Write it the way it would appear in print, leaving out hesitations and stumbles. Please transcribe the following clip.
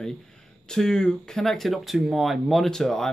To connect it up to my monitor.